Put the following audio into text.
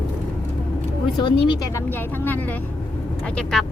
อุ้ยโซนนี้มีแต่ลำไยทั้งนั้นเลย เราจะกลับ